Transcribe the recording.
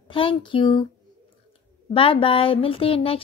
Thank you, bye bye, मिलते हैं next.